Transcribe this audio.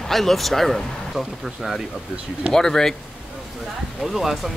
I love Skyrim. That's the personality of this YouTube. Water break. When was the last time